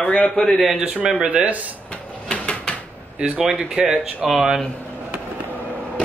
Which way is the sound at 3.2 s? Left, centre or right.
Centre.